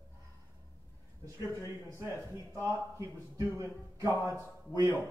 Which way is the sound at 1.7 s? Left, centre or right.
Right.